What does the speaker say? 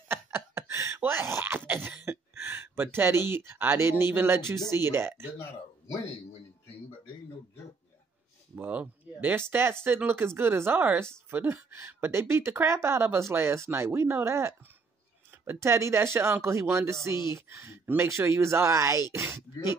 What happened? But Teddy, I didn't even let you see that. They're not a winning team, but they ain't no joke. Well, their stats didn't look as good as ours, but they beat the crap out of us last night. We know that. But Teddy, that's your uncle. He wanted to see and make sure you was all right.